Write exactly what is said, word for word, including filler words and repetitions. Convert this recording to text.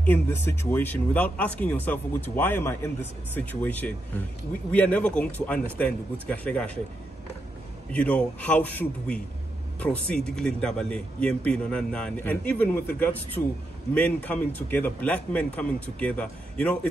In this situation without asking yourself ukuthi, "Why am I in this situation?" We, we are never going to understand ukuthi kahle kahle you know how should we proceed kule ndaba le yempilo nani nani. And even with regards to men coming together, black men coming together you know.